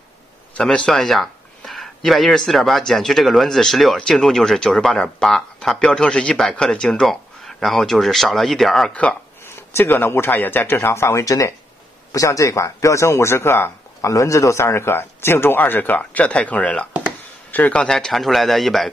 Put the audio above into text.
咱们算一下，114.8减去这个轮子16，净重就是98.8，它标称是100克的净重，然后就是少了1.2克，这个呢误差也在正常范围之内，不像这款标称50克啊，轮子都30克，净重20克，这太坑人了。这是刚才缠出来的100。